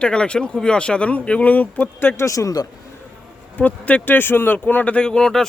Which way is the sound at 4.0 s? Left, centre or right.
Left.